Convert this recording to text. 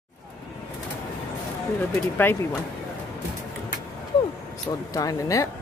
Little bitty baby one. Ooh, it's all dinette.